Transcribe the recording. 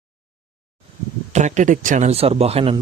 Tractor Tech channel சார்பாக.